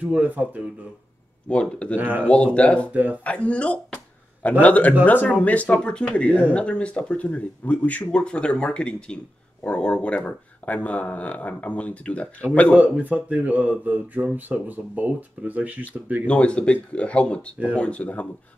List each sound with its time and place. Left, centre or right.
0.0 s speech: right
1.5 s speech: left
2.0 s speech: right
2.2 s speech: left
2.9 s speech: right
3.3 s speech: left
8.1 s speech: centre
12.7 s speech: right
16.3 s speech: left